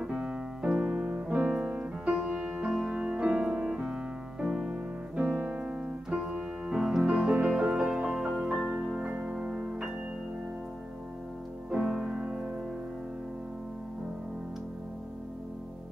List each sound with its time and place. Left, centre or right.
0.0 s piano: centre; by 1.7 s right
1.7 s music: centre
4.6 s music: right
6.0 s piano: centre
7.0 s music: centre
9.0 s music: right
11.8 s music: centre